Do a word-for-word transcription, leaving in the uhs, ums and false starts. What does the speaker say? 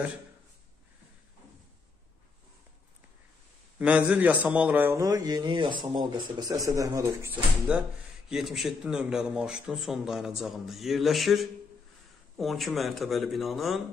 Mənzil Yasamal rayonu Yeni Yasamal qəsəbəsi Əsəd Əhmədov küçəsində yetmiş yeddi nömrəli marşrutun son dayanacağında yerləşir. on iki mərtəbəli binanın.